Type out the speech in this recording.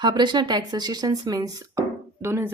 हा प्रश्न tax assistance men's दोन हजार.